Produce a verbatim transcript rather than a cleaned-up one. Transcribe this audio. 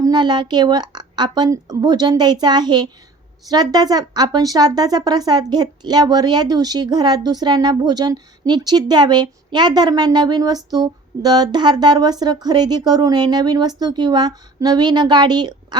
ब्राह्मणाला केवळ आपण भोजन द्यायचं आहे. श्राद्धाचा आपण श्राद्धाचा प्रसाद घेतल्यावर या दिवशी घरात दुसऱ्यांना भोजन निश्चित द्यावे. या दरम्यान नवीन वस्तू, द धारदार वस्त्र खरेदी करू नये. नवीन वस्तू किंवा नवीन गाडी.